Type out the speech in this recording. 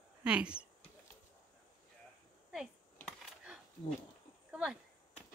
Nice. Nice. Come on.